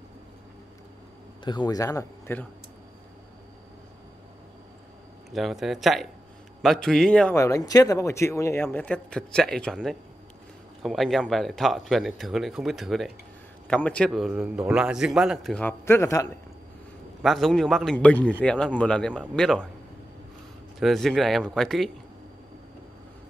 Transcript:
Thôi không phải dán rồi, thế thôi. Giờ thế chạy. Bác chú ý nhá, bác phải đánh chết là bác phải chịu nhá, em sẽ test thật chạy chuẩn đấy. Không anh em về lại thợ thuyền để thử lại không biết thử đấy. Cắm mất chết rồi đổ loa, riêng bác là thử hợp rất cẩn thận đấy. Bác giống như bác Đình Bình thì em đã một lần em đã biết rồi. Cho nên riêng cái này em phải quay kỹ.